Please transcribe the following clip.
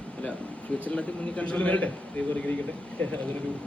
അല്ല, ഫ്യൂച്ചറിലൊക്കെ മുന്നിൽ കണ്ടു. ഫ്യൂച്ചറിൽ വരട്ടെ, ദൈവം അനുഗ്രഹിക്കട്ടെ. അങ്ങനൊരു.